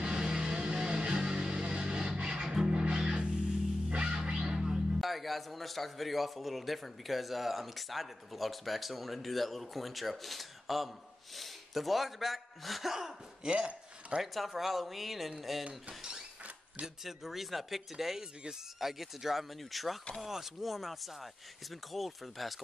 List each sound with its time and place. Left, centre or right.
0.0 s music: right
5.0 s a man's voice: centre
13.5 s speech: right
14.2 s a man's voice: centre
16.8 s a man's voice: centre